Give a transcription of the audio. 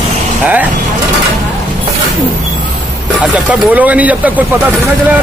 है? अब जब तक बोलोगे नहीं जब तक कुछ पता थोड़ी ना चलेगा।